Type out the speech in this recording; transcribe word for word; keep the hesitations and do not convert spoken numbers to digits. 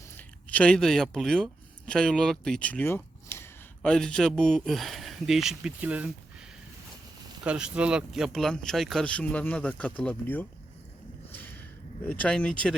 Çayı da yapılıyor. Çay olarak da içiliyor. Ayrıca bu değişik bitkilerin karıştırılarak yapılan çay karışımlarına da katılabiliyor. Çayını içerek.